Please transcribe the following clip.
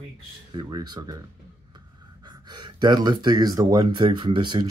Weeks. 8 weeks, okay. Deadlifting is the one thing from this injury.